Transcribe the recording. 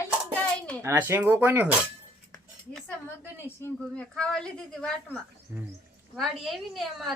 ગાયને. અને આ શીંગો કોની હોય? હિસા મગની શીંગો મેં ખાવા લીધી હતી વાટમાં. વાડી આવી ને.